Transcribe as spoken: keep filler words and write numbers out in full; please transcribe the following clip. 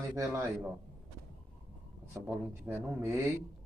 Nivelar ele, ó. Essa bolinha estiver no meio.